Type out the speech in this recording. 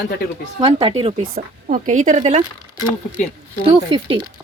₹130. ₹130, okay. ಈ ಥರದ್ದೆಲ್ಲ? 215. 250.